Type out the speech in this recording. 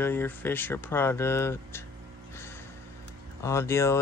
Your Fisher product. Audio.